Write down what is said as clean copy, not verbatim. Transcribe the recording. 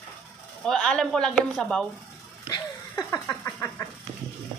O, alam ko lagyan mo sabaw.